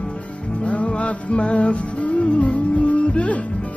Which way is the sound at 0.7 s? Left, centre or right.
Left.